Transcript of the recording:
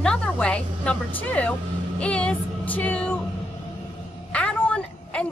Another way, number two, is to add on and